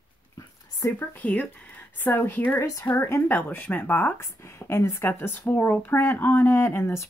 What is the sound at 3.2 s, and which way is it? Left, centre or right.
Speech, left.